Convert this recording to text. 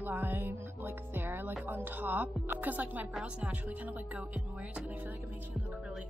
Line like there, like on top, because like my brows naturally kind of like go inwards and I feel like it makes me look really